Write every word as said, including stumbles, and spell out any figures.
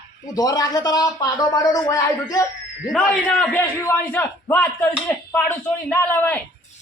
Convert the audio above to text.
તું ધોર રાખ લે, તારા પાડો બાડો નું હોય આવી છે. ના ના, ભેંસ વિવાની છે, વાત કરી છે, પાડું છોડી ના લવાય.